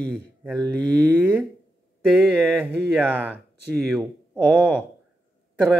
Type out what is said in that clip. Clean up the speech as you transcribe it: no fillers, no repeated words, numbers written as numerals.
Li, T, R, A, til, O, tra.